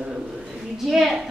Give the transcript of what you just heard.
Где.